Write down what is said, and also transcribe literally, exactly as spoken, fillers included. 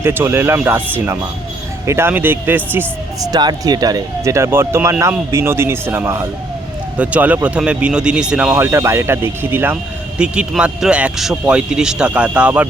চলে এলাম রাজ সিনেমা। এটা আমি দেখতে এসেছি স্টার থিয়েটারে, যেটার বর্তমান নাম বিনোদিনী সিনেমা হল। তো চলো, প্রথমে বিনোদিনী সিনেমা হলটার বাইরেটা দেখিয়ে দিলাম। টিকিট মাত্র একশো পঁয়ত্রিশ টাকা, তা আবার।